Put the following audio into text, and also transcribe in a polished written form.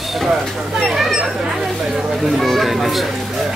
སྣུམ་འགྲོ་དེ་ནས།